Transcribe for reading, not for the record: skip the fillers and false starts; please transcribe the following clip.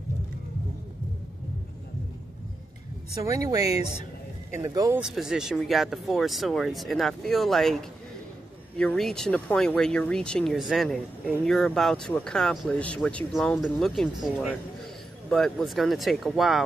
So anyways, in the goals position, we got the Four of Swords, and I feel like you're reaching the point where you're reaching your zenith and you're about to accomplish what you've long been looking for, but was going to take a while.